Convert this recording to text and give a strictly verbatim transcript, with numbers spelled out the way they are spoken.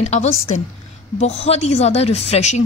Our skin. बहुत ही ज़्यादा refreshing.